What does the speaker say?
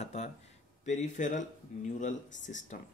आता peripheral neural system.